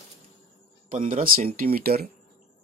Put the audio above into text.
15 centimetre.